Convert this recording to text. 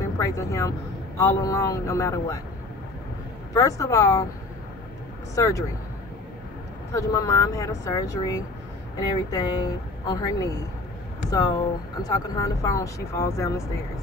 Been praising him all along, no matter what. First of all, surgery. I told you my mom had a surgery and everything on her knee. So I'm talking to her on the phone. She falls down the stairs.